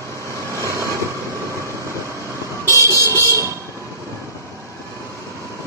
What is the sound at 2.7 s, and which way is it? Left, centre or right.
Vehicle, right.